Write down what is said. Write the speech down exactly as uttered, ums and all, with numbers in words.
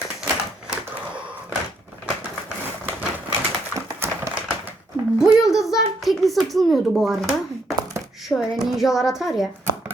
Bu yıldızlar tekli satılmıyordu bu arada. Şöyle ninjalar atar ya.